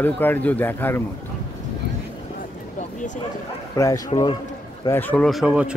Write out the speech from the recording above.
কারুকার্য দেখার মতো। প্রায় 1600 বছর।